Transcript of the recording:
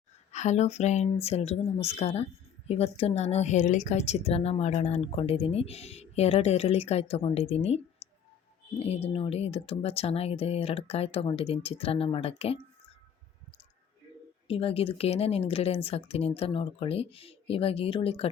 Hello friends, ಎಲ್ರಿಗೂ ನಮಸ್ಕಾರ. ಇವತ್ತು ನಾನು ಹೆರಳಿಕಾಯಿ ಚಿತ್ರಾನ್ನ ಮಾಡೋಣ ಅಂದ್ಕೊಂಡಿದ್ದೀನಿ. 2 ಹೆರಳಿಕಾಯಿ ತೊಗೊಂಡಿದ್ದೀನಿ. ಇದು ನೋಡಿ, ಇದು ತುಂಬ ಚೆನ್ನಾಗಿದೆ. 2 ಕಾಯಿ ತೊಗೊಂಡಿದ್ದೀನಿ ಚಿತ್ರಾನ್ನ ಮಾಡೋಕ್ಕೆ. ಇವಾಗ ಇದಕ್ಕೆ ಏನೇನು ಇಂಗ್ರೀಡಿಯೆಂಟ್ಸ್ ಹಾಕ್ತೀನಿ ಅಂತ ನೋಡ್ಕೊಳ್ಳಿ. ಇವಾಗ ಈರುಳ್ಳಿ ಕಟ್.